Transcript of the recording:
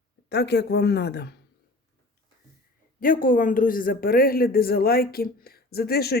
Так, як вам треба. Дякую вам, друзі, за перегляди, за лайки, за те, що